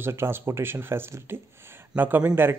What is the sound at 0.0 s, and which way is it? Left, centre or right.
Speech, right.